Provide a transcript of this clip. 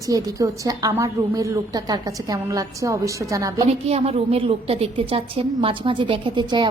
এদিকে হচ্ছে আমার রুমের লুকটা কার কাছে কেমন লাগছে অবশ্যই জানাবে। অনেকেই আমার রুমের লুকটা দেখতে চাচ্ছেন, মাঝে মাঝে দেখাতে চাই।